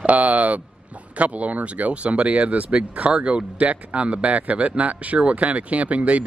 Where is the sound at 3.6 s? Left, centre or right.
Right.